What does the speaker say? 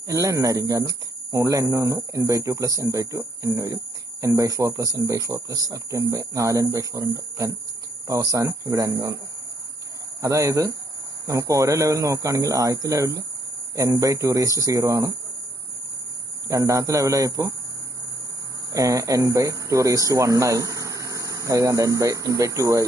എല്ലാം എൻ ആയിരിക്കും. കാരണം മുകളിൽ എൻ വന്നു, n by two plus n by two n വരും, n by four plus n by four plus up to n by നാല് N by four ഉണ്ട് N. അപ്പോൾ അവസാനം ഇവിടെ എൻ വന്നു. അതായത് നമുക്ക് ഓരോ ലെവൽ നോക്കുകയാണെങ്കിൽ ആദ്യത്തെ ലെവലിൽ n by two raise zero ആണ്. രണ്ടാമത്തെ ലെവലായപ്പോൾ n by two raise one ആയി, അതായത് n by two ആയി.